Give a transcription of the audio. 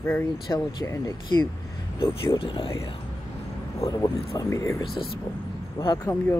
Very intelligent and they're cute. No cuter than I am. All the women find me irresistible. Well, how come you're